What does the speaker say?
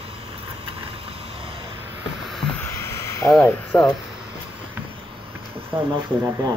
Alright, so let's start melting that down.